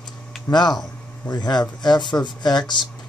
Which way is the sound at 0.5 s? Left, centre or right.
Left.